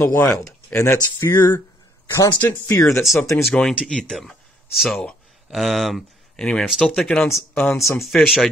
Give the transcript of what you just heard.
The wild, and that's fear, constant fear that something is going to eat them. So, anyway, I'm still thinking on some fish. I